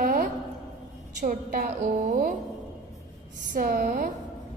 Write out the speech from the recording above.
छोटा ओ, स।